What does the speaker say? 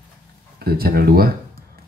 Ke channel 2.